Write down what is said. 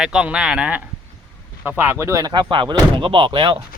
ช้กล้องหน้านะฮะ ก็ฝากไว้ด้วยนะครับ ฝากไว้ด้วยผมก็บอกแล้ว